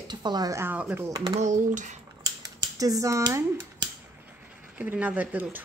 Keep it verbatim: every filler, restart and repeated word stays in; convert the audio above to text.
To follow our little mold design. Give it another little